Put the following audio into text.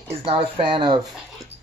Is not a fan of.